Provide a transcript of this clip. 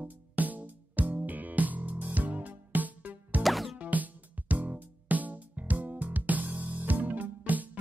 (no speech)